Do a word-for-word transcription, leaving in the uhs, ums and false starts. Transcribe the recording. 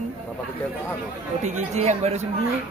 O D G J yang baru sembuh.